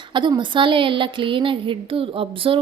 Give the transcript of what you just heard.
ಅದು ಮಸಾಲೆ ಎಲ್ಲ ಕ್ಲೀನಾಗಿ ಹಿಡಿದು ಅಬ್ಸರ್ವ್.